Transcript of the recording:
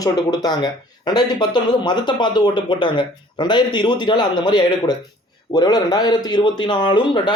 சொல்லிட்டு கொடுத்தாங்க. 2019 மதத்தை பார்த்து ஓட்டு போட்டாங்க. 2024 அந்த மாதிரி ஆயிடக்கூடாது. ஒருவேளை 2024ம்.